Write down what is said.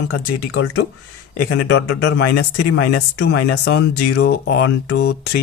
সংখ্যা Z equal to এখানে dot dot dot -3 -2 -1 0 1 2 3।